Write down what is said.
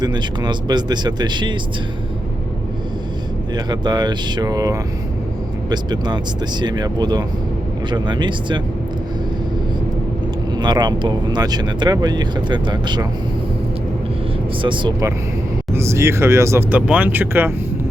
Годиночок у нас без 10 6. Я гадаю, що без 15 7 я буду вже на місці. На рампу наче не треба їхати, так що все супер. З'їхав я з автобанчика.